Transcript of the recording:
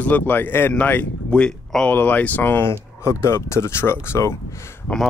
Look like at night with all the lights on, hooked up to the truck. So I'm